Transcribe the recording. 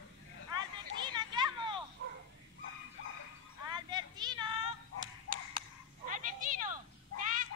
Albertino, andiamo! Albertino! Albertino! Te?